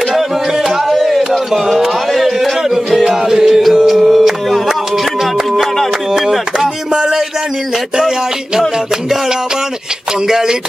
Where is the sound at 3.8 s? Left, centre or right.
Centre.